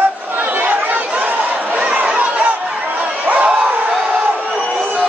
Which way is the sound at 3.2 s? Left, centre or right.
Right.